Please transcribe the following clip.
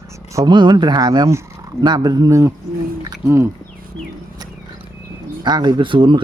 ฝ่ามือมันเป็นห้าแม่ม น้ำเป็นหนึ่ง อ่างก็เป็นศูนย์